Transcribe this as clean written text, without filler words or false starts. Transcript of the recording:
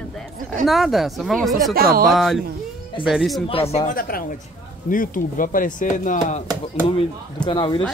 É nada, só vai mostrar seu trabalho. Um belíssimo trabalho. Você manda pra onde? No YouTube, vai aparecer o nome do canal William.